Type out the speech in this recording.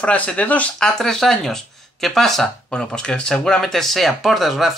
Frase de 2 a 3 años. ¿Qué pasa? Bueno, pues que seguramente sea, por desgracia,